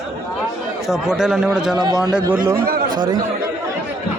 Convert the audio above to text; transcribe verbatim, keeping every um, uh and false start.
So పొట్టేలు అన్నీ కూడా చాలా బాగుంటాయి గొర్రెలు, సారీ.